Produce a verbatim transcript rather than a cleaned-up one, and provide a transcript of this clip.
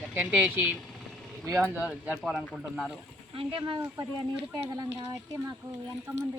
Tent వేసి వివాహం జ- జరపాలనుకుంటున్నారు? అంటే మేము కొద్దిగా నిరుపేదలం కాబట్టి మాకు వెనక ముందు.